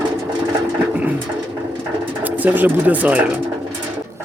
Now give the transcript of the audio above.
Це вже буде зайве.